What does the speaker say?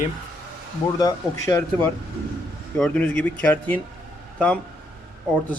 Burada ok işareti var. Gördüğünüz gibi kertiğin tam ortası.